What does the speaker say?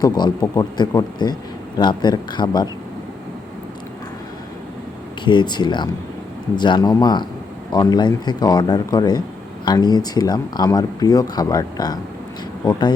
তো গল্প করতে করতে রাতের খাবার খেয়েছিলাম। জানো মা, অনলাইন থেকে অর্ডার করে আনিয়েছিলাম আমার প্রিয় খাবারটা, ওটাই।